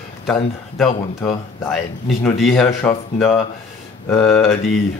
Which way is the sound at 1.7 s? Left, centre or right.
Centre.